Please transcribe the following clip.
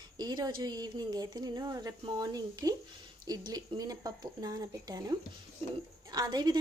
ఈరోజు ఈవినింగ్ అయితే నేను రేపు మార్నింగ్కి ఇడ్లీ మినపప్పు నానబెట్టాను. అదేవిధంగా.